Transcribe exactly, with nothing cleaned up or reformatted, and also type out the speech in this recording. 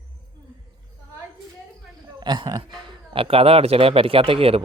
ആ കഥ അടച്ചല്ലേ, പരിക്കാത്തേക്ക് കയറി.